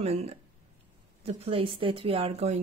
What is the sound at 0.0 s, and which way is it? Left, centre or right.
Speech, right.